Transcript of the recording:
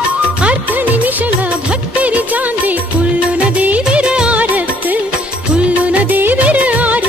ಅರ್ಧ ನಿಮಿಷಲ ಭಕ್ತರಿ ಜಾಂದೆ ಕುಲ್ಲುನ ದೇವಿರ ಆರತ್ತು, ಕುಲ್ಲುನ ದೇವಿರ.